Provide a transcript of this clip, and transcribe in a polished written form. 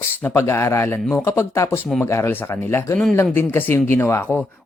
na pag-aaralan mo kapag tapos mo mag-aral sa kanila. Ganun lang din kasi yung ginawa ko.